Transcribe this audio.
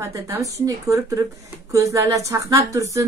Aytamiz, shunday ko'rib turib ko'zlarlar chaqnab tursin.